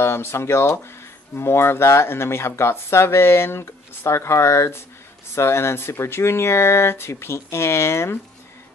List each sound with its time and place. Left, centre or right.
0.0 s speech: left